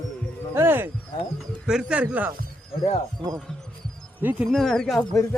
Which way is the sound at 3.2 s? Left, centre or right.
Centre.